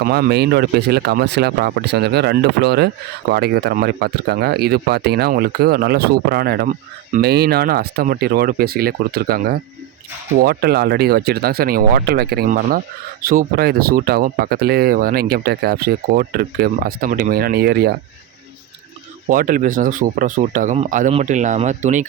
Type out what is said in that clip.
Main road பேசியில் கமர்ஷியலாக properties வந்திருக்கு. 2 floor வாடகைக்கு தர மாதிரி பார்த்துருக்காங்க. இது பார்த்தீங்கன்னா உங்களுக்கு நல்ல சூப்பரான இடம். மெயினான அஸ்தம்பட்டி ரோடு பேசிக்கலே கொடுத்துருக்காங்க. ஹோட்டல் ஆல்ரெடி இது வச்சுட்டு இருந்தாங்க சார். நீங்கள் ஹோட்டல் வைக்கிறீங்க மாதிரி இருந்தால் சூப்பராக இது சூட் ஆகும். பக்கத்துலேயே பார்த்தீங்கன்னா income tax office, court இருக்குது. அஸ்தம்பட்டி மெயினான ஏரியா. ஹோட்டல் பிஸ்னஸும் சூப்பராக சூட் ஆகும். அது மட்டும் இல்லாமல் துணி.